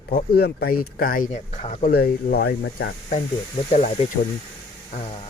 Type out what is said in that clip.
พอเอื้อมไปไกลเนี่ยขาก็เลยลอยมาจากแป้นเบรกรถจะไหลไปชน